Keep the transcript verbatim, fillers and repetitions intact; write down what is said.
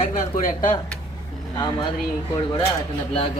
కాకినాడ కోడి ఎట్టా ఆ మాదిరి ఈ కోడి కూడా అట్లా బ్లాక్.